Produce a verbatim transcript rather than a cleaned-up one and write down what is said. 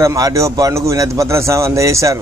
RDO పాండుకు వినతి పత్రం అందజేశారు.